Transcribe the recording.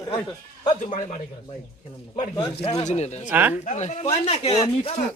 তুই মারে মারে কর। বুঝি না এটা। হ্যাঁ?